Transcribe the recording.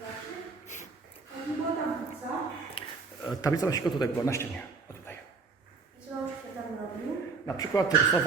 A gdzie była tablica? Tablica właśnie tutaj była na ścianie. O tutaj. I co nauczyciel tam robił? Na przykład rysował.